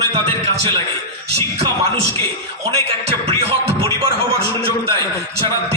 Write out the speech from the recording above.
তাদের কাছে লাগে। শিক্ষা মানুষকে অনেক একটা বৃহৎ পরিবার হওয়ার সুযোগ দেয়। যারা।